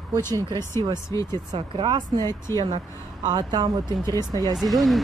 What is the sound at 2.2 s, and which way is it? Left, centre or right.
Speech, left.